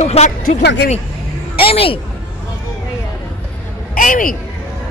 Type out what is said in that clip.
2 o'clock, 2 o'clock, Amy. Amy! Amy!